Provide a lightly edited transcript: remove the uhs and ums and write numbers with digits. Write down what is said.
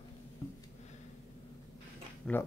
Là,